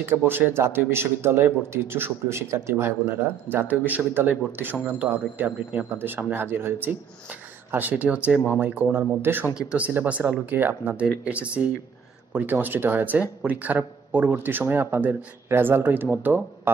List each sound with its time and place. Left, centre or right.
0.1 s speech: right
9.6 s speech: centre
11.0 s speech: centre